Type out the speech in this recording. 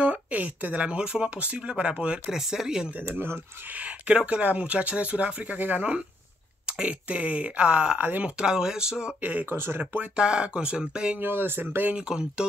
De la mejor forma posible para poder crecer y entender mejor. Creo que la muchacha de Sudáfrica que ganó ha demostrado eso con su respuesta, con su empeño, desempeño y con todo.